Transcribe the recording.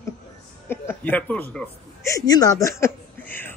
Я тоже расту. Не надо.